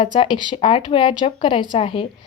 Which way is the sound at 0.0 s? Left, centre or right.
Left.